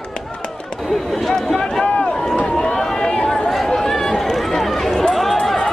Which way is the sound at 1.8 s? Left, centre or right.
Left.